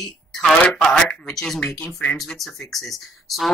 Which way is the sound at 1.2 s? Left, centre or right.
Centre.